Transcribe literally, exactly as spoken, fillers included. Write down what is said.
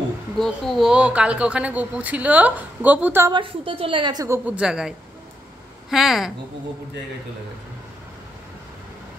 গপু, ও কালকে ওখানে গপু ছিল, গপু তো আবার শুতে চলে গেছে গপুর জায়গায়। হ্যাঁ, গপু গপুর জায়গায় চলে গেছে।